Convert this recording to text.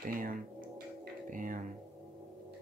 Bam. Bam.